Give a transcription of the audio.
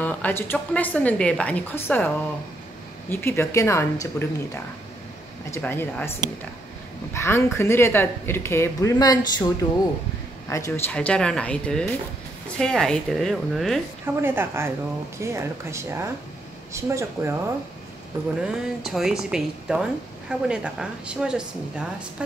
아주 조금 했었는데 많이 컸어요. 잎이 몇 개 나왔는지 모릅니다. 아주 많이 나왔습니다. 방 그늘에다 이렇게 물만 줘도 아주 잘 자란 아이들, 새 아이들 오늘 화분에다가 이렇게 알로카시아 심어줬고요. 요거는 저희 집에 있던 화분에다가 심어줬습니다.